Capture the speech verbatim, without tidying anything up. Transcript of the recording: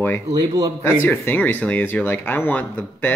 Label upgrade. That's your thing recently, is you're like, I want the best.